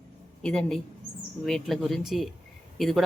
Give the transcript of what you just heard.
ఇదండి వీటి గురించి. ఇది కూడా.